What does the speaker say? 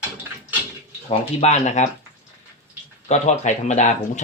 ของที่บ้านนะครับ ก็ทอดไข่ธรรมดาผม